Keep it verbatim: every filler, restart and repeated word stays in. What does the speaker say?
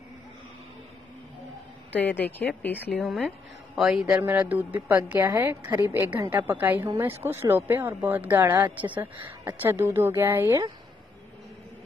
तो ये देखिए पीस ली हूँ मैं। और इधर मेरा दूध भी पक गया है, करीब एक घंटा पकाई हूँ मैं इसको स्लो पे, और बहुत गाढ़ा अच्छे से अच्छा दूध हो गया है ये।